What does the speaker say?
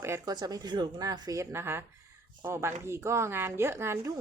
แอดก็จะไม่ได้ลงหน้าเฟซนะคะ ก็บางทีก็งานเยอะงานยุ่ง